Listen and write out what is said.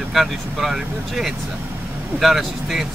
Cercando di superare l'emergenza, dare assistenza.